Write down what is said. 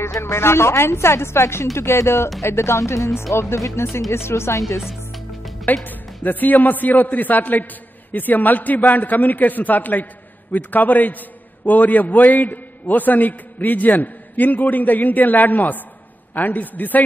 Thrill and satisfaction together at the countenance of the witnessing ISRO scientists. Right. The CMS-03 satellite is a multi-band communication satellite with coverage over a wide oceanic region, including the Indian landmass, and is designed.